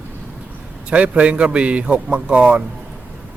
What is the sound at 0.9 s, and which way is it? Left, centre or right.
Speech, right.